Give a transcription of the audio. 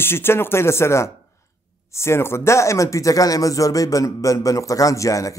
چەند نقطەی لەسەرە؟ سێ نقطە. دائما پیتەکان ئێمە زۆربەی بە نقطەکان جیانەکەین.